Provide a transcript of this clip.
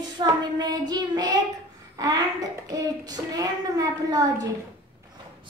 From Imagimake and it's named Mapology.